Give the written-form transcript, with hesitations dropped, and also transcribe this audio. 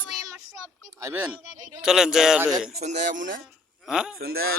আইবেন? চলেন যাই। সন্ধ্যায় আমুনে। হ্যাঁ। সন্ধ্যায়।